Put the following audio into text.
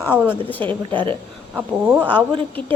அவர் வந்துட்டு செயல்பட்டார். அப்போது அவர்கிட்ட.